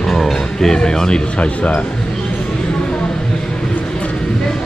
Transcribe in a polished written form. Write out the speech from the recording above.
Oh dear me, I need to taste that.